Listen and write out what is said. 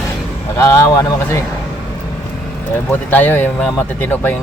Nakakaawa naman kasi. Eh, buti tayo eh, mga matitino pa yung